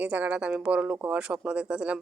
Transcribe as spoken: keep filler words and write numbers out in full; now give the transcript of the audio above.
এই জায়গাটাতে আমি বড় লোক হওয়ার স্বপ্ন দেখতেছিলাম।